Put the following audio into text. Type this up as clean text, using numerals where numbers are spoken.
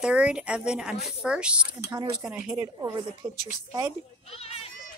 Third, Evan on first, and Hunter's going to hit it over the pitcher's head.